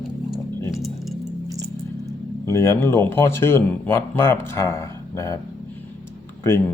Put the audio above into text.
วัดอิน เหรียญหลวงพ่อชื่นวัดมาบคานะครับ กริ่ง